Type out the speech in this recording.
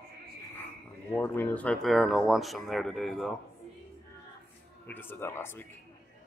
And Ward Wiener's right there. No lunch from there today, though. We just did that last week.